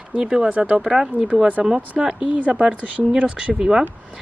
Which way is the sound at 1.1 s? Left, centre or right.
Left.